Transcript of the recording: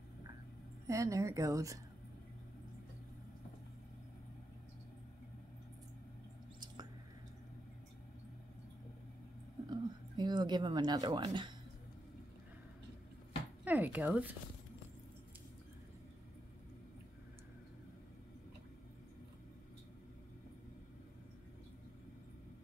And there it goes. Maybe we'll give him another one. There he goes.